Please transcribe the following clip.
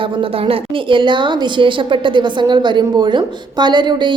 വുന്നതാണ്. ഇനി എല്ലാ വിശേഷപ്പെട്ട ദിവസങ്ങൾ വരുമ്പോഴും പലരുടെയും